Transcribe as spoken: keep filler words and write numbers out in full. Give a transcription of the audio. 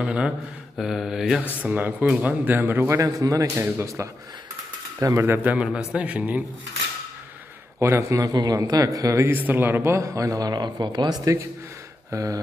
Mana yaxshisidan qo'yilgan demir variantidan ekan, do'stlar. Demir deb demir emasdan, shunning variantidan qo'yilgan. Так, registrlari bor, aynalari akvaplastik.